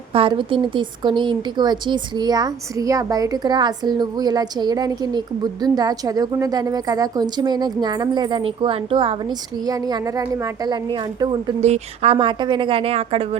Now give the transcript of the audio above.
పార్వతిని తీసుకొని ఇంటికి వచ్చి శ్రీయ శ్రీయ బయటకు రా, అసలు నువ్వు ఇలా చేయడానికి నీకు బుద్ధుందా? చదువుకున్న దానివే కదా, కొంచెమైనా జ్ఞానం లేదా నీకు అంటూ అవని శ్రీయని అనరాని మాటలన్నీ అంటూ ఉంటుంది. ఆ మాట వినగానే అక్కడ.